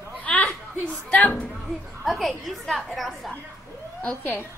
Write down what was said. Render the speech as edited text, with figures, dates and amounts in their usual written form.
Ah, stop. Okay, you stop and I'll stop. Okay.